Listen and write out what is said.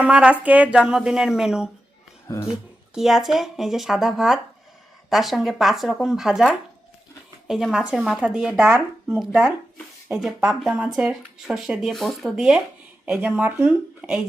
আমার আজকে জন্মদিনের মেনু কি কি আছে? এই যে সাদা ভাত, তার সঙ্গে 5 রকম ভাজা, এই যে মাছের মাথা দিয়ে ডাল, মুগ ডাল, এই যে পাবদা মাছের সর্ষে দিয়ে পোস্ত দিয়ে, এই যে মটন, এই।